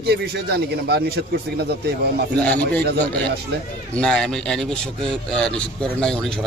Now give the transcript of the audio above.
কি এই বিষয়ে জানি কিনা বা নিষেধ করছে কিনা যাতে এভাবে মাহফিল না হয়, রেজাউল করিম আসলে? না, আমি এনইবির সাথে নিষেধ করে নাই, উনি।